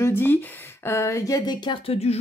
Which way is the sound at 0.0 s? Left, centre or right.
Left.